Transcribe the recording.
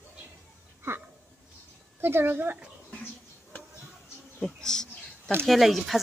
ꯍꯥ? ꯀꯩꯗꯧꯔꯒꯦꯕ? ꯇꯈꯦꯜꯂꯩꯁꯦ ꯐꯖ꯫